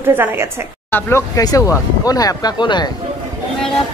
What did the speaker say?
জানা গেছে। आप लोग कैसे हुआ? कौन है आपका, कौन है? मेरा।